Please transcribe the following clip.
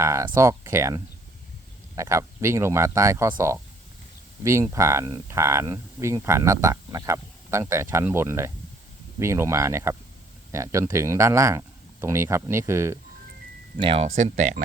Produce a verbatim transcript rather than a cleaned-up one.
ซอกแขน นะครับ วิ่งลงมาใต้ข้อศอก วิ่งผ่านฐานวิ่งผ่านหน้าตักนะครับ ตั้งแต่ชั้นบนเลย วิ่งลงมาเนี่ยครับ เนี่ยจนถึงด้านล่างตรงนี้ครับ นี่คือ แนวเส้นแตก